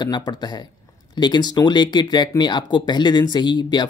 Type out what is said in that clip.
करना पड़ता है, लेकिन स्नो लेक के ट्रैक में आपको पहले दिन से ही।